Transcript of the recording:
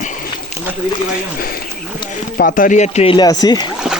পাথারিয়া ট্রেইলে আছি।